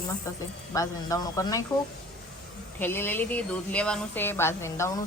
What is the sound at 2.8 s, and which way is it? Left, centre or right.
Speech, centre.